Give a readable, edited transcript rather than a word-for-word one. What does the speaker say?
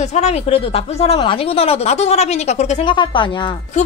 사람이 그래도 나쁜 사람은 아니구나라도 나도 사람이니까 그렇게 생각할 거 아니야. 그.